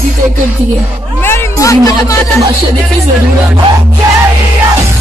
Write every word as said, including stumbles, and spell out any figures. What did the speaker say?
तय कर दी है। मेरी मौत का तमाशा देखने जरूर आना।